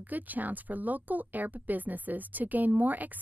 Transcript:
Good chance for local Arab businesses to gain more.